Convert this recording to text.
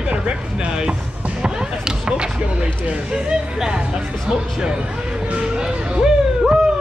You gotta recognize. That's the smoke show right there. What is that? That's the smoke show. Woo!